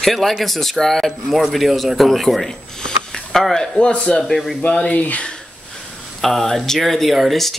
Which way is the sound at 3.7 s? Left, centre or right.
Left.